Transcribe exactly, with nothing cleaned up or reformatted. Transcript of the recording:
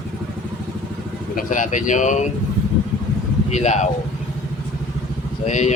Binuksan natin yung ilaw. So, ayan.